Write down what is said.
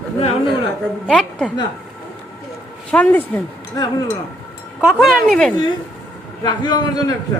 একটা সন্দেশ দেন। কখন আর নেবেন? রাখিও আমার জন্য একটা।